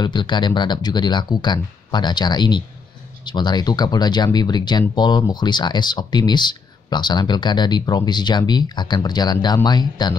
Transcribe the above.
Pilkada yang beradab juga dilakukan pada acara ini. Sementara itu, Kapolda Jambi Brigjen Pol Mukhlis AS optimis pelaksanaan pilkada di Provinsi Jambi akan berjalan damai dan